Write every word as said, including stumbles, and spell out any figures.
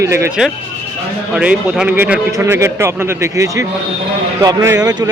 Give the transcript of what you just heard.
লেগেছে। আর এই প্রধান গেট আর পিছনের গেটটা আপনাদের দেখিয়েছি। তো আপনারা এইভাবে চলে।